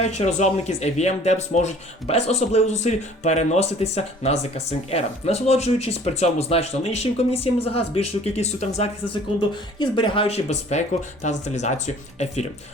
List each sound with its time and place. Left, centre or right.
0.0 s speech: left